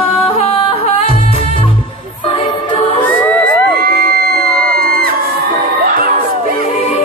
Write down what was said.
Five.